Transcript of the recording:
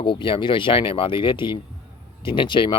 ကိုပြန်ပြီးတော့ရိုက်နိုင်ပါသေးတယ်ဒီနှစ်ချိန်မှာ။